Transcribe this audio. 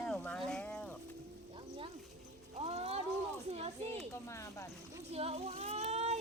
มาแล้ว ยังยัง อ๋อดูลุงเสือสิ ก็มาบัด ลุงเสือว้าย